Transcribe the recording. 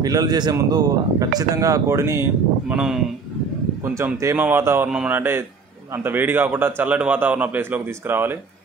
పిల్లలు చేసే ముందు ఖచ్చితంగా కోడిని మనం కొంచెం తేమ వాతావరణం, అంటే అంత వేడి కాకుండా చల్లటి వాతావరణం ప్లేస్లోకి తీసుకురావాలి.